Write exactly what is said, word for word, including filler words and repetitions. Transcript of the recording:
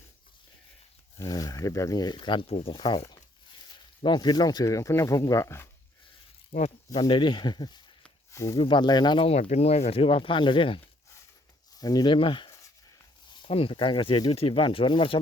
เออเฮ็ดแบบนี้การปลูกของข้าว ลองผิดลองสือเพราะนั้นผมก็ ว่าบันไดดิ ปลูกอยู่บ้านไรนะน้องมันเป็นหน่วยก็ถือว่าผ่านเลยเด้นั่น อันนี้ได้มา ทำการเกษตรอยู่ที่บ้านสวนวัด